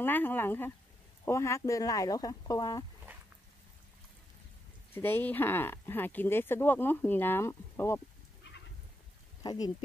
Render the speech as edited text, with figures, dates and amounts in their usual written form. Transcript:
หน้าข้างหลังค่ะ เพราะว่าฮากเดินหลายแล้วค่ะ เพราะว่า จะได้หากินได้สะดวกเนาะ มีน้ำ เพราะว่าถ้าดิน